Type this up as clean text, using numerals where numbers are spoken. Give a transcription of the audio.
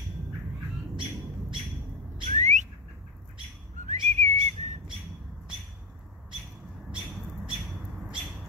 (no speech)